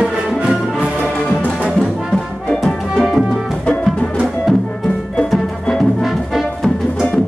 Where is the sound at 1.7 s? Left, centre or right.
Centre.